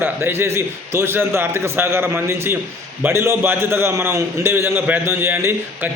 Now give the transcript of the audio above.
దయచేసి తోచినంత ఆర్థిక సహకారం అందించి బడిలో బాధ్యతగా మనం ఉండే విధంగా ప్రయత్నం చేయండి.